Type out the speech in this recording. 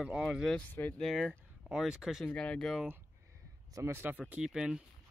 All of this right there, all these cushions gotta go. Some of the stuff we're keeping.